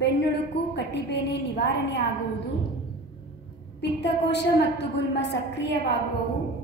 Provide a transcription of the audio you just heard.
ಬೆನ್ನುಳುಕು, ಕಟಿಬೇನೆ ನಿವಾರಣೆ ಆಗುವುದು. ಪಿತ್ತಕೋಶ ಮತ್ತು ಗುಲ್ಮ ಸಕ್ರಿಯವಾಗುವವು.